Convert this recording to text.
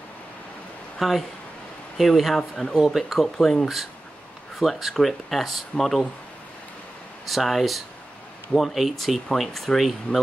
Hi, here we have an Orbit Couplings FlexGrip S model, size 180.3 mm.